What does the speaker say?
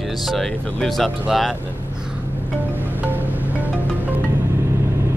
So if it lives up to that, then.